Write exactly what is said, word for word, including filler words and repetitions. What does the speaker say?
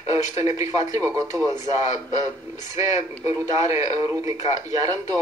Što je neprihvatljivo gotovo za sve rudare rudnika Jerando.